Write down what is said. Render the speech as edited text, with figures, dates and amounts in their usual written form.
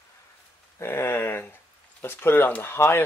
And let's put it on the highest.